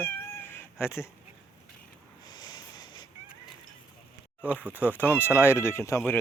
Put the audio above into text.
Hadi. Of of tamam, sana ayrı dökün. Tamam buraya.